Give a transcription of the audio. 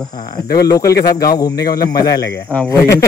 हाँ, देखो लोकल के साथ गांव घूमने का मतलब मजा अलग है। हाँ, वही।